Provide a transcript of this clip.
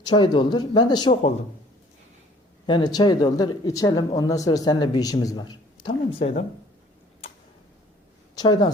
Çay doldur. Ben de şok oldum. Yani çay doldur, içelim, ondan sonra seninle bir işimiz var. Tamam Seydam. Çaydan